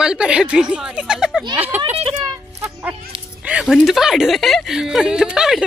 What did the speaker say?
ಮಲ್ಪರೆ ಒಂದು ಪಾಡು ಒಂದು ಪಾಡು.